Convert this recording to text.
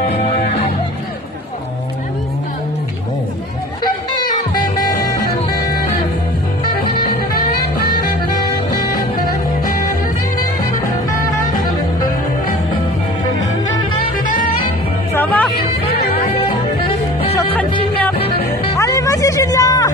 Ça va? Je suis en train de filmer un peu. Allez, vas-y Julien.